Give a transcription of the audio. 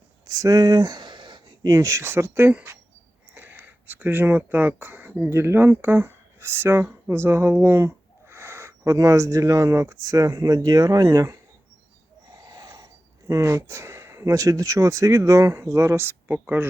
Це інші сорти. Скажімо так, ділянка вся загалом. Одна з ділянок — це Надія рання. От. Значить, до чого це відео, зараз покажу.